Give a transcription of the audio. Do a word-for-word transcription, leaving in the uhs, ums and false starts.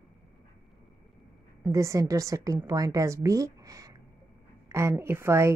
this intersecting point as B, and if I